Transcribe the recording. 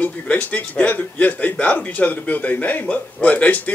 New people, they stick together. Yes, they battled each other to build their name up, but they still.